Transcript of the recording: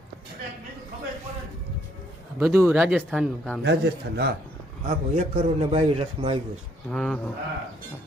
બધું રાજસ્થાનનું કામ છે. રાજસ્થાન, હા, આખું 1 કરોડ ને 22 લાખમાં આવ્યું છે. હા હા.